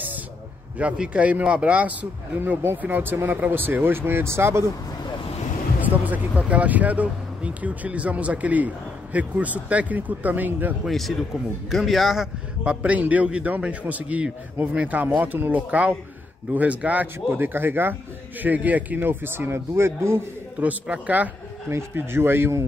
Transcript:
Já fica aí meu abraço e o meu bom final de semana para você. Hoje, manhã de sábado, estamos aqui com aquela Shadow, em que utilizamos aquele recurso técnico, também conhecido como gambiarra, para prender o guidão, para a gente conseguir movimentar a moto no local do resgate, poder carregar. Cheguei aqui na oficina do Edu, trouxe para cá. O cliente pediu aí um